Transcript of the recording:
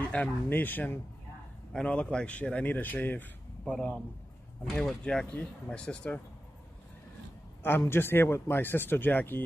Nation. I know I look like shit. I need a shave, but I'm here with Jackie, my sister. I'm just here with my sister Jackie.